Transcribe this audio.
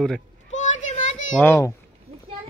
Wow.